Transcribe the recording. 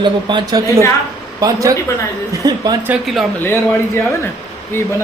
લગભગ 5-6 કિલો, 5-6 મોટી બનાવી દેશે. 5-6 કિલો આમ લેયર વાળી જે આવે ને એ.